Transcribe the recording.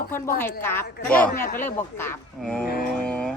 เพิ่นบ่ให้กลับก็เลยแม่ก็เลยบ่กลับ อ๋อ